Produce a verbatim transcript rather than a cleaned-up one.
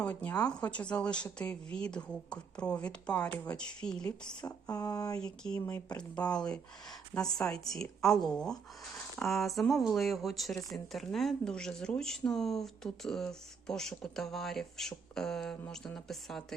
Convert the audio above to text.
Доброго дня! Хочу залишити відгук про відпарювач Philips, який ми придбали на сайті Allo. Замовили його через інтернет, дуже зручно. Тут в пошуку товарів можна написати.